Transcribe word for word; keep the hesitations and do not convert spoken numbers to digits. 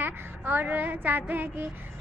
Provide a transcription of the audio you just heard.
और चाहते हैं कि।